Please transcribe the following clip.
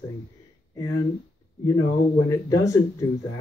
And, you know, when it doesn't do that,